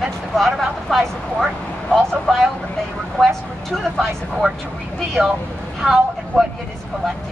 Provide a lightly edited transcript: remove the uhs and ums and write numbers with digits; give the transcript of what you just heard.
That brought about the FISA court, also filed a request to the FISA court to reveal how and what it is collecting.